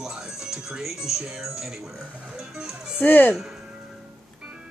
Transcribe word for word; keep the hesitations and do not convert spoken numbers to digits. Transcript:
Live to create and share anywhere. Sir.